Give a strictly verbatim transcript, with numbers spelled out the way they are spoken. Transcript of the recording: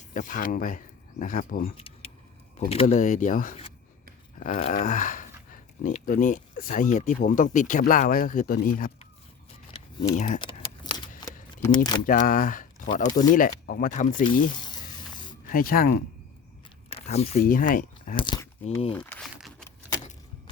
จะพังไปนะครับผม ผมก็เลยเดี๋ยว อ่า นี่ตัวนี้สาเหตุที่ผมต้องติด Kevlar ไว้ก็คือตัวนี้ครับ นี่ฮะ ทีนี้ผมจะถอดเอาตัวนี้แหละออกมาทำสี ให้ช่าง ทำสีให้นะครับ นี่